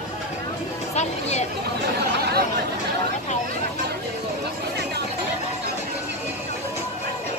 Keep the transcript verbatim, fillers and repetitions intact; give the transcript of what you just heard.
Xong rồi về.